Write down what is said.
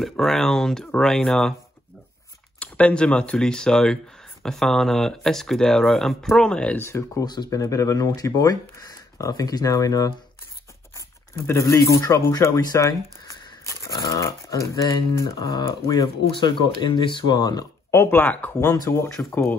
Flip round, Reina, Benzema, Tulisso, Mafana, Escudero, and Promes, who of course has been a bit of a naughty boy. I think he's now in a bit of legal trouble, shall we say. And then we have also got in this one, Oblak, one to watch, of course.